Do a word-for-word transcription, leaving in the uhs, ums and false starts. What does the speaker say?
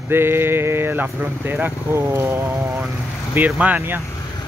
De la frontera con Birmania.